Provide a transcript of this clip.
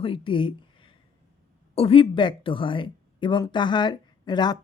হইতে অভিব্যক্ত হয় এবং তাহার।